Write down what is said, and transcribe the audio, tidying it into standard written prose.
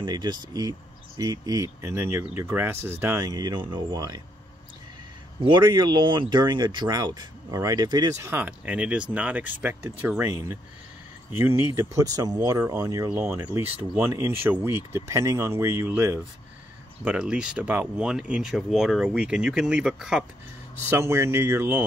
They just eat, eat, eat, and then your grass is dying and you don't know why. Water your lawn during a drought, all right? If it is hot and it is not expected to rain, you need to put some water on your lawn, at least 1 inch a week, depending on where you live, but at least about 1 inch of water a week. And you can leave a cup somewhere near your lawn.